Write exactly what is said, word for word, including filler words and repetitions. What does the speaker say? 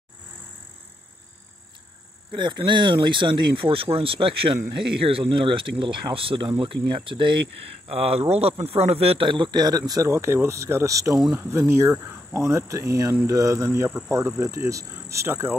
Good afternoon, Lee Sundeen, Foursquare Inspection. Hey, here's an interesting little house that I'm looking at today. Uh, rolled up in front of it, I looked at it and said, okay, well, this has got a stone veneer on it, and uh, then the upper part of it is stucco.